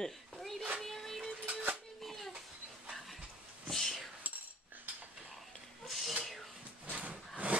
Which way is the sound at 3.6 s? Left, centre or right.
Centre.